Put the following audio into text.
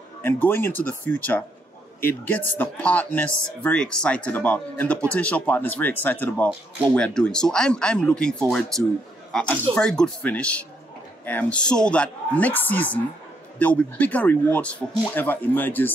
And going into the future, it gets the partners very excited about, and the potential partners very excited about what we are doing. So I'm looking forward to a very good finish, so that next season there will be bigger rewards for whoever emerges.